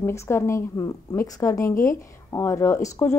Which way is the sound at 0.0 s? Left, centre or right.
Left.